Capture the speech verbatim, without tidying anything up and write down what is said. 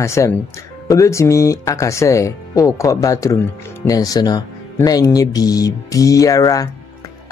Sɛ wobɛtumi aka sɛ worekɔ bathroom, nanso no mɛnyɛ biribiara.